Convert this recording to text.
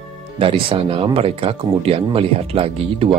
Dari sana mereka kemudian melihat lagi dua